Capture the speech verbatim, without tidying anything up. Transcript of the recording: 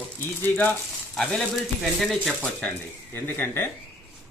ఈజీగా అవైలబిలిటీ వెంటనే చెప్పొచ్చండి, ఎందుకంటే.